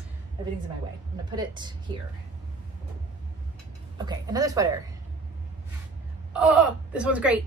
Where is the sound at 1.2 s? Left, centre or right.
Centre.